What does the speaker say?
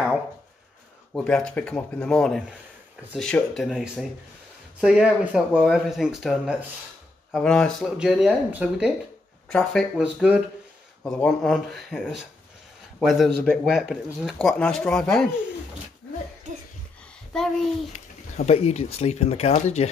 Now we'll be able to pick them up in the morning because they shut at dinner, you see. So yeah, we thought, well, everything's done. Let's have a nice little journey home. So we did. Traffic was good. Well, there wasn't none. It was, weather was a bit wet, but it was quite a nice drive home. Very. I bet you didn't sleep in the car, did you?